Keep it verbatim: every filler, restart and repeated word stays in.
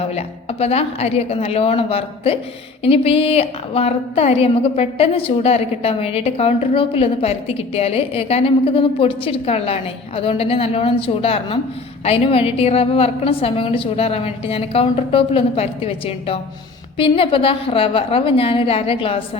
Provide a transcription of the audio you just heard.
അപ്പോൾ അതാ അരിയൊക്കെ നല്ലോണം വറുത്ത്, ഇനിയിപ്പോൾ ഈ വറുത്ത അരി നമുക്ക് പെട്ടെന്ന് ചൂടാറി കിട്ടാൻ വേണ്ടിയിട്ട് കൗണ്ടർ ടോപ്പിലൊന്ന് പരത്തി കിട്ടിയാൽ, കാരണം നമുക്കിതൊന്ന് പൊടിച്ചെടുക്കാനുള്ളതാണ്, അതുകൊണ്ട് തന്നെ നല്ലോണം ചൂടാറണം. അതിന് വേണ്ടിയിട്ട് ഈ റവ വറുക്കണ സമയം കൊണ്ട് ചൂടാറാൻ വേണ്ടിയിട്ട് ഞാൻ കൗണ്ടർ ടോപ്പിലൊന്ന് പരത്തി വെച്ചിട്ടോ. പിന്നെ ഇപ്പോൾ ദാ റവ റവ ഞാനൊരു അര ഗ്ലാസ്.